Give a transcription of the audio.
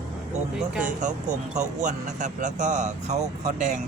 กลมก็คือเขากลมเขาอ้วนนะครับ แล้วก็เขาแดง